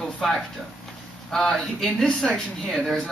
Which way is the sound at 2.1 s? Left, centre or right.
Left.